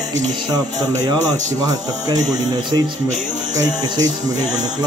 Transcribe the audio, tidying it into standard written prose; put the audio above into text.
Mis saab talle ja alati vahetab käiguline seitsmekäik ja seitsmekäiguline.